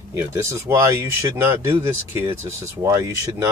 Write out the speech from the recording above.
You know, this is why you should not do this, kids. This is why you should not.